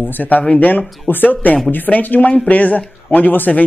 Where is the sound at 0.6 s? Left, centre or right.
Left.